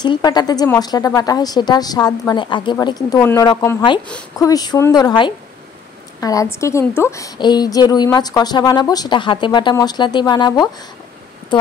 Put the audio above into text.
শিলপাটাতে যে মশলাটা বাটা হয় সেটার স্বাদ মানে একেবারে কিন্তু অন্যরকম হয়, খুবই সুন্দর হয়। আর আজকে কিন্তু এই যে রুই মাছ কষা বানাবো সেটা হাতে বাটা মশলাতেই বানাবো। তো।